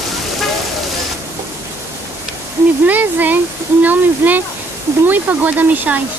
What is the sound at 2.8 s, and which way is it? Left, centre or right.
Speech, right.